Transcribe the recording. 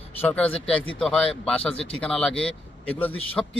সরকারের যে ট্যাক্স দিতে হয়, বাসার যে ঠিকানা লাগে, এগুলো যদি সব।